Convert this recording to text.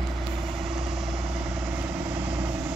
(no speech)